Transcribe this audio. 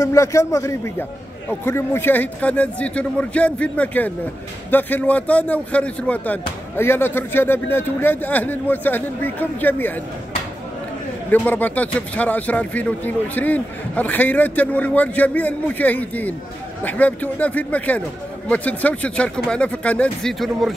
المملكة المغربية وكل مشاهد قناة زيتون مرجان في المكان داخل الوطن أو خارج الوطن. عيالات رجال بنات ولاد، أهلا وسهلا بكم جميعا. اليوم 14 في شهر 10 2022، الخيرات تنوريوها لجميع المشاهدين الأحباب تاعنا في المكان. وما تنساوش تشاركوا معنا في قناة زيتون مرجان.